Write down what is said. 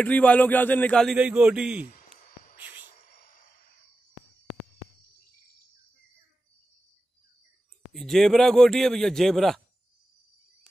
वालों के यहाँ से निकाली गई गोटी। जेबरा गोटी है भैया, जेबरा।